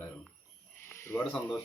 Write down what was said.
ഒരുപാട് സന്തോഷം.